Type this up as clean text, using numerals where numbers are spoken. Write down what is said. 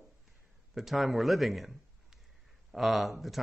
The time we're living in, the time.